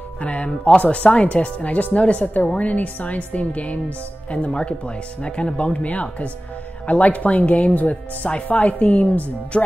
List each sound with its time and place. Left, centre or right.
0.2 s speech: left